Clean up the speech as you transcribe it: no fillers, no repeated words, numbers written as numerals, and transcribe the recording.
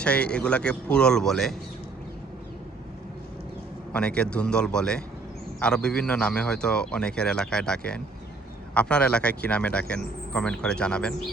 এগুলাকে পুরল বলে, অনেকে ধুন্দল বলে, আরও বিভিন্ন নামে হয়তো অনেকের এলাকায় ডাকেন। আপনার এলাকায় কী নামে ডাকেন কমেন্ট করে জানাবেন।